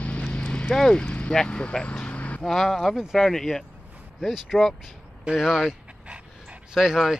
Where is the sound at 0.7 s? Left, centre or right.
Centre.